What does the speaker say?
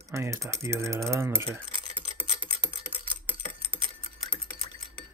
Ahí está, biodegradándose.